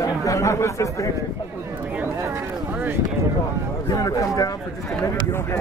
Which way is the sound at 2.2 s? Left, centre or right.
Right.